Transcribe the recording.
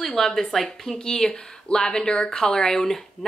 Really love this like pinky lavender color. I own